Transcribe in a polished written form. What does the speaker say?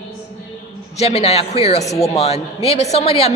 Gemini, Aquarius woman. Maybe somebody a